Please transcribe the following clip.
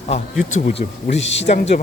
아, 유튜브 좀 우리 시장 좀.